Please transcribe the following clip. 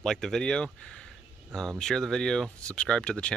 Like the video, share the video, subscribe to the channel.